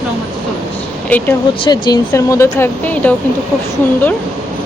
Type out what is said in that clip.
এটা হচ্ছে জিন্সের মধ্যে থাকবে, এটাও কিন্তু খুব সুন্দর।